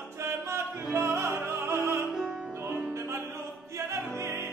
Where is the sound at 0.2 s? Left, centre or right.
Right.